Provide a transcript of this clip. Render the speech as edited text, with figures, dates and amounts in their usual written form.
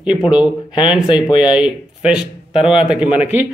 ఇప్పుడు హ్యాండ్స్ అయిపోయాయి. ఫస్ట్ తర్వాతకి మనకి.